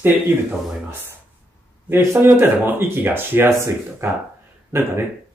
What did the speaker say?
ていると思います。で、人によってはこの息がしやすいとか、なんかね、